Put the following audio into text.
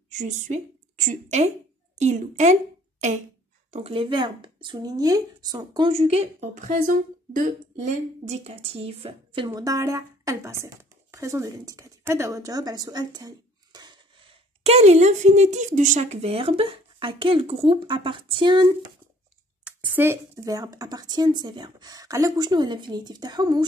Je suis, tu es, il ou elle est. Donc les verbes soulignés sont conjugués au présent de l'indicatif. في المضارع البسيط. Présent de l'indicatif. هذا هو الجواب على السؤال الثاني. Quel est l'infinitif de chaque verbe? À quel groupe appartiennent ces verbes? قال لك وشنو هو l'infinitif تاعهم؟